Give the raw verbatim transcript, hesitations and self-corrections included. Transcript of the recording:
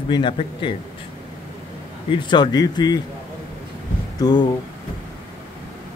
Been affected. It's our duty to.